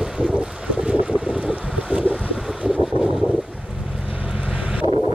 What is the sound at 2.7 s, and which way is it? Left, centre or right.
Wind noise, centre.